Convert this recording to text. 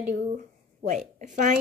Do wait, find.